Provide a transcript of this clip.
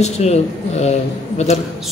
Whether.